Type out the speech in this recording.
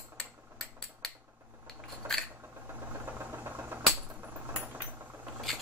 (no speech)